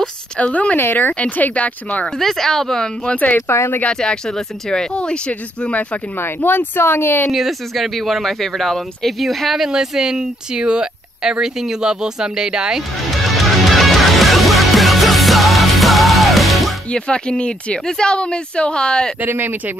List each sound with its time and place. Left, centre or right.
0.4 s speech: left
0.7 s speech: left
1.2 s speech: left
2.1 s speech: centre
3.2 s speech: left
3.4 s speech: left
3.9 s speech: centre
6.1 s speech: left
7.3 s speech: centre
9.7 s speech: centre
13.0 s music: centre
16.9 s speech: centre
19.2 s speech: right